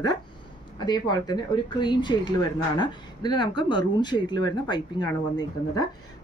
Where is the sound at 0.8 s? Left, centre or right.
Centre.